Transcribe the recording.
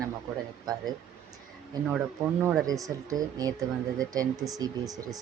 நம்ம கூட நிற்பார். என்னோடய பொண்ணோட ரிசல்ட்டு நேற்று வந்தது, 10th CBSE.